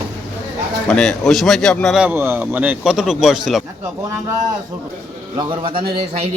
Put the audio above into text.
মানে ওই সময় কি আপনারা মানে কতটুকু বয়স ছিল? না, তখন আমরা ছোট, লগর বাতানের এই সাইডে।